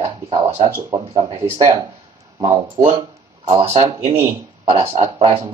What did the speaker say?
Di kawasan support become resistance maupun kawasan ini pada saat price.